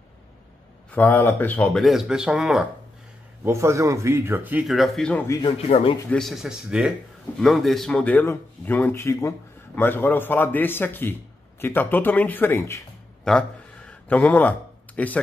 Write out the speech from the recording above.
Fala pessoal, beleza? Pessoal, vamos lá. Vou fazer um vídeo aqui, que eu já fiz um vídeo antigamente desse SSD, não desse modelo, de um antigo, mas agora eu vou falar desse aqui, que tá totalmente diferente, tá? Então vamos lá. Esse